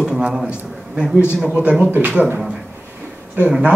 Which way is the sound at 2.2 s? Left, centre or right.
Centre.